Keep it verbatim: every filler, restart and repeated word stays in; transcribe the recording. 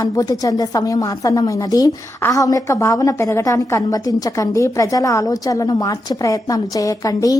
అనుభూతి చెందే సమయం ఆసన్నమైనది. అహం యొక్క భావన పెరగడానికి అనుమతించకండి. ప్రజల ఆలోచనలను మార్చే ప్రయత్నాలు చేయకండి.